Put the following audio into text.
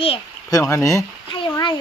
Phaiyong ha ni? Phaiyong ha ni.